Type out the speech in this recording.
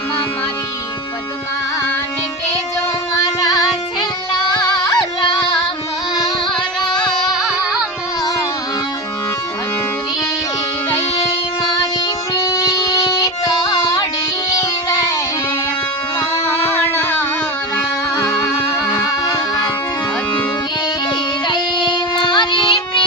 મારી પદ્માને કેજો મારા છેલ્લા રામ રામ, અધૂરી રહી મારી પ્રીતડી રે માણારા, અધૂરી રહી મારી.